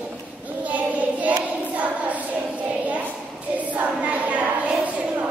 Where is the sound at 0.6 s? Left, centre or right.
Right.